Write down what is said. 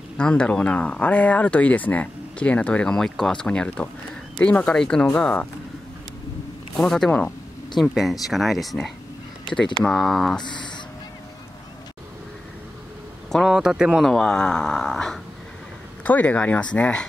なんだろうな。あれあるといいですね。綺麗なトイレがもう一個あそこにあると。で、今から行くのが、この建物、近辺しかないですね。ちょっと行ってきまーす。この建物は、トイレがありますね。